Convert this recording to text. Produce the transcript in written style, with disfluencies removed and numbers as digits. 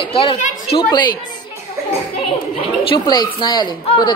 Two plates. Two plates, Naeli. Put it.